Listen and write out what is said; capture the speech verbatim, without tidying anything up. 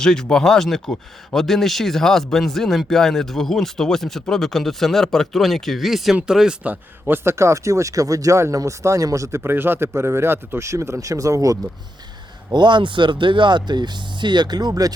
Лежить в багажнику, один і шість газ, бензин, M P I двигун, сто вісімдесят пробіг, кондиціонер, парктроніки, вісім триста. Ось така автівочка в ідеальному стані, можете приїжджати, перевіряти товщиметром, чим завгодно. Лансер дев'ять, всі як люблять.